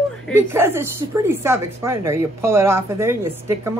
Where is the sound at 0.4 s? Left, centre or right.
Centre.